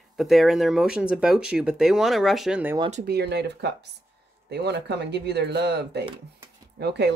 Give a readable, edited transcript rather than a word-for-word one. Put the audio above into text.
But they are in their emotions about you, but they want to rush in. They want to be your Knight of Cups. They want to come and give you their love, baby. Okay,